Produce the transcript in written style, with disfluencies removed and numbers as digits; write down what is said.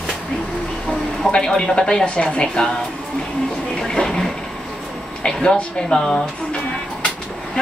他にお降りの方いらっしゃいませんか。はい、ドア閉めます。